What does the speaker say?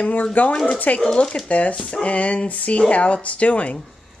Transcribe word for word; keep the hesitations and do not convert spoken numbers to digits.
And we're going to take a look at this and see how it's doing.